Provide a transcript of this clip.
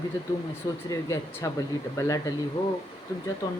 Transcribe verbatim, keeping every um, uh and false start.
अभी तो तुम सोच रहे हो की अच्छा भली बला टली हो. तुमच्या तोंड.